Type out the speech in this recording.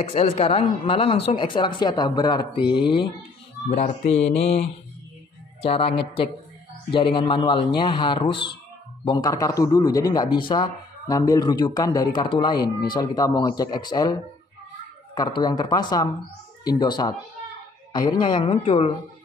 XL sekarang malah langsung XL Axiata. Berarti ini cara ngecek jaringan manualnya harus bongkar kartu dulu. Jadi nggak bisa ngambil rujukan dari kartu lain. Misal kita mau ngecek XL, kartu yang terpasang Indosat. Akhirnya yang muncul.